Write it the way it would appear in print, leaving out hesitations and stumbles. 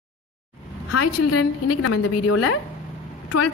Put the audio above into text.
Hi children, இன்னைக்கு நம்ம இந்த வீடியோவில் 12th.